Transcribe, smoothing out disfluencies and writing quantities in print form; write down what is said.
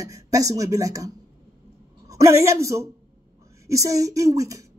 Person wey be like am. Una dey hear me so? He say he weak.